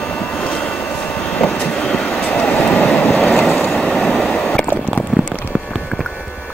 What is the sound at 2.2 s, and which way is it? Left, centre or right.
Vehicle, left.